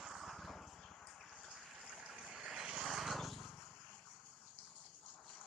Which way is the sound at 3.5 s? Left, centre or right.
Centre.